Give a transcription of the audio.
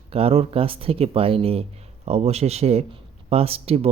কারোর কাছ থেকে পায়নি। অবশেষে 5টি।